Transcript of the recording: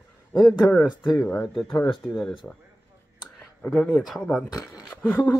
And the tourists too, alright? The tourists do that as well. I got an itch. Hold on.